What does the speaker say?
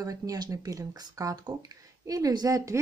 Нежный пилинг скатку или взять две.